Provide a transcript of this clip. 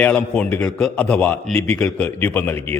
മലയാളം ഫോണ്ടുകൾക്ക് അഥവാ ലിപികൾക്ക് രൂപം നൽകിയത്.